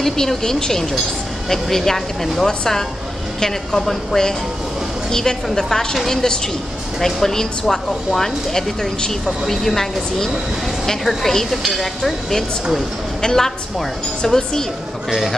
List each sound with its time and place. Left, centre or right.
0.0 s speech: centre
7.0 s speech: centre